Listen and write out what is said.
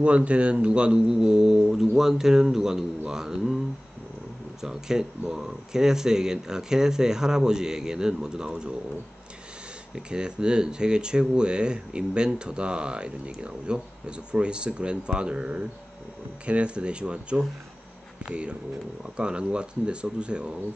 누구한테는 누가 누구고 누구한테는 누가 누구가 하는 자, 케네스의 할아버지에게는 먼저 나오죠. 케네스는 세계 최고의 inventor다 이런 얘기 나오죠. 그래서 for his grandfather, 케네스 대신 왔죠. K라고 아까 안 한 것 같은데 써두세요.